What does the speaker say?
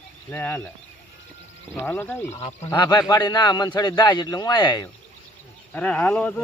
લે હાલે તો હાલો થાય. હા ભાઈ, પાડી ના મન છડી દાજ એટલે હું આયા આવ્યો. અરે હાલો.